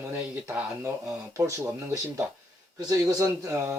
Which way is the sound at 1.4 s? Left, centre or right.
Right.